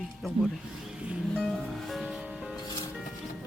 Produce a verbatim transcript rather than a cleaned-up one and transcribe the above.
요거를.